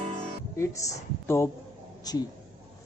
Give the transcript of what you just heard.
It's Topchy.